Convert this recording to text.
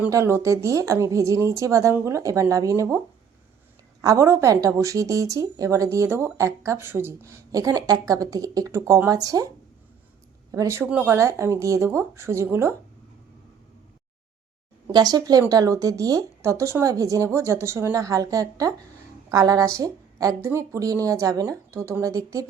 ফ্লেমটা লোতে দিয়ে আমি ভেজে নিয়েছি বাদামগুলো, এবার নামিয়ে নেব। আবারও প্যানটা বসিয়ে দিয়েছি। এবারে দিয়ে দেবো 1 কাপ সুজি। এখানে 1 কাপের থেকে একটু কম আছে। এবারে শুকনো কলায় আমি দিয়ে দেবো সুজিগুলো। গ্যাসের ফ্লেমটা লোতে দিয়ে তত সময় ভেজে নেব যত সময় না হালকা একটা কালার আসে, একদমই পুড়িয়ে নেওয়া যাবে না। তো তোমরা দেখতেই